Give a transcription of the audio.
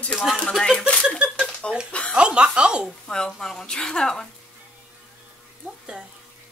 Too long of a name. Oh. Oh my, oh. Well, I don't want to try that one. What the?